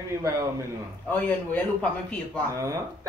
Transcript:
You mean by how mi know? Oh, yuh know, yuh look pon mi paper. No.